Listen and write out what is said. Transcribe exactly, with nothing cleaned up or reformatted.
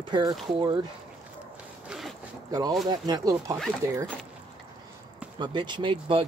Paracord. Got all that in that little pocket there. My Benchmade bug.